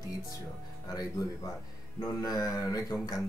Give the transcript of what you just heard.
Tizio, a Rai 2 mi pare. Non è che è un cantante.